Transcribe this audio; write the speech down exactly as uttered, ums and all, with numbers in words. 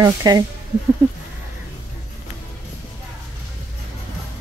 Okay.